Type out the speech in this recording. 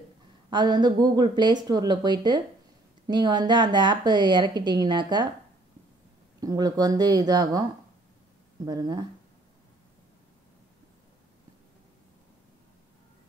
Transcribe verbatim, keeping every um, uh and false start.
அது வந்து Google play ஸ்டோரில் போயிட்டு நீங்கள் வந்து அந்த ஆப்பை இறக்கிட்டிங்கனாக்கா உங்களுக்கு வந்து இதாகும். பாருங்கள்.